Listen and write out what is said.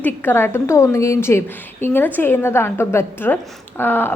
തിക്കറായിട്ടും തോന്നുകയും ചെയ്യും. ഇങ്ങനെ ചെയ്യുന്നതാണ് കേട്ടോ ബെറ്റർ.